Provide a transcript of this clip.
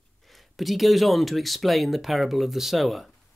But he goes on to explain the parable of the sower.